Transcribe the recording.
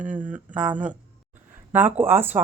నాకు ఆ.